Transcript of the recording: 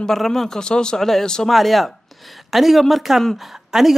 Baarlamaanka soo socda ee Soomaaliya. Aniga markaan aniga.